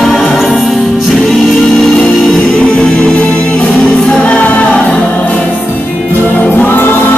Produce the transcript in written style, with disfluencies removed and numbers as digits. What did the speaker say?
Jesus, the one.